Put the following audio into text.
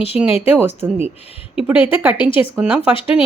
Finishing అయితే వస్తుంది. ఇప్పుడైతే కటింగ్ చేసుకుందాం. ఫస్ట్.